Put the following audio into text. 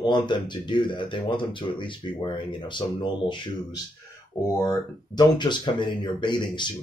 Want them to do that. They want them to at least be wearing, some normal shoes, or don't just come in in your bathing suit.